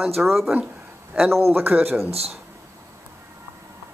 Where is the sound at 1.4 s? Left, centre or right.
Right.